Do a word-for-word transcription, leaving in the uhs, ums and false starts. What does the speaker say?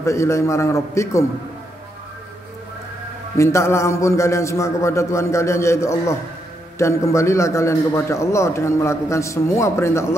Ilai marang rabbikum. Mintalah ampun kalian semua kepada Tuhan kalian, yaitu Allah, dan kembalilah kalian kepada Allah dengan melakukan semua perintah Allah.